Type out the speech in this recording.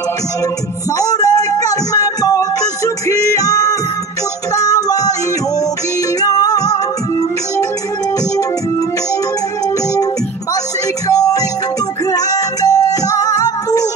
सौरे घर मैं बहुत सुखी आं, पुत्तां वाली हो गई आं। बस इको इक दुख है मेरा, तू।